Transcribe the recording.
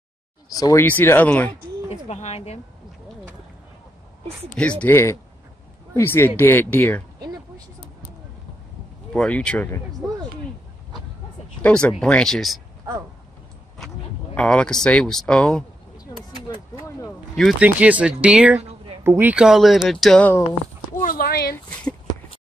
So where you see the other one? It's behind him. It's dead. Where you see a dead deer? In the bushes over there. Boy, you tripping. Look. Those are branches. Oh. All I could say was, oh. You think it's a deer, but we call it a doe. Or a lion.